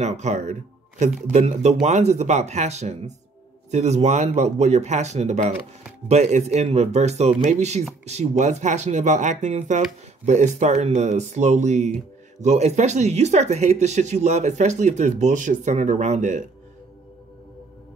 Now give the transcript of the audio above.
Out card. Because the wands is about passions. See, this wand about what you're passionate about, but it's in reverse. So maybe she was passionate about acting and stuff, but it's starting to slowly go. Especially you start to hate the shit you love, especially if there's bullshit centered around it.